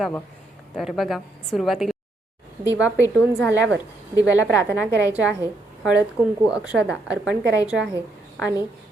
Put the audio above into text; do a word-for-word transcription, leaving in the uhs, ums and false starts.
जावं. तर बघा, सुरुवातीला दिवा पेटून झाल्यावर दिव्याला प्रार्थना करायची आहे, हळद कुंकू अक्षदा अर्पण करायचे आहे आणि.